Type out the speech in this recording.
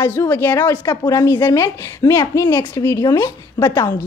बाजू वगैरह और इसका पूरा मेज़रमेंट मैं अपनी नेक्स्ट वीडियो में बताऊंगी।